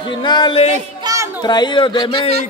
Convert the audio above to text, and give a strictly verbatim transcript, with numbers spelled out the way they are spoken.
Originales traídos de México.